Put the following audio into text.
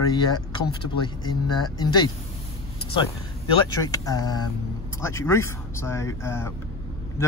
Comfortably indeed. So the electric roof, so no